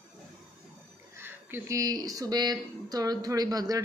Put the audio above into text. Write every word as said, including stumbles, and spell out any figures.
क्योंकि सुबह थोड़ी थोड़ी भगदड़।